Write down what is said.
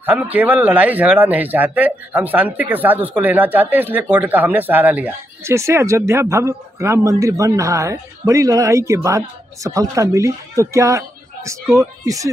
हम केवल लड़ाई झगड़ा नहीं चाहते, हम शांति के साथ उसको लेना चाहते हैं, इसलिए कोर्ट का हमने सहारा लिया। जैसे अयोध्या भव्य राम मंदिर बन रहा है, बड़ी लड़ाई के बाद सफलता मिली, तो क्या इसको इस